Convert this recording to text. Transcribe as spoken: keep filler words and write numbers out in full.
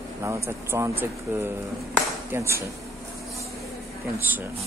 然后再装这个电池，电池啊。